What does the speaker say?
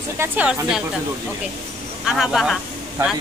ঠিক আছে, অরিজিনালটা। ওকে, আহা বাহা।